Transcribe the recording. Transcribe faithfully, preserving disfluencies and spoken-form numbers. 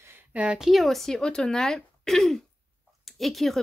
euh, qui est aussi automnal et qui